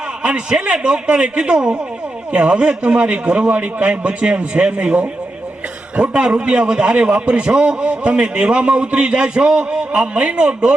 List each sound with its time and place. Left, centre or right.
0.2 s a man's voice: centre